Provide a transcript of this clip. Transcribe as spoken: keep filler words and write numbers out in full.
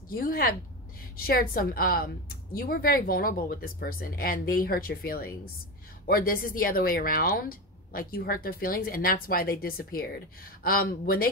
You have shared some, um, you were very vulnerable with this person and they hurt your feelings. Or this is the other way around. Like you hurt their feelings and that's why they disappeared. Um, when they